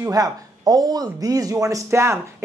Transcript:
You have all these, you understand.